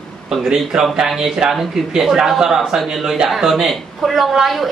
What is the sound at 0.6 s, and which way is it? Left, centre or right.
A woman's voice, centre.